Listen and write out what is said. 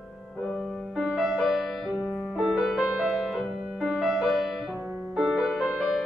(no speech)